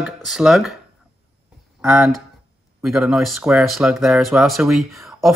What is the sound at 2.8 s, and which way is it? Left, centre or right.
Speech, centre.